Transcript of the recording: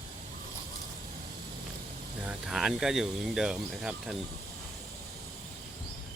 นะฐานก็อยู่อย่างเดิมนะครับท่าน